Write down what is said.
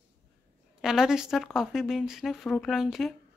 ఎలా తీస్తారు కాఫీ బీన్స్ని ఫ్రూట్లోంచి?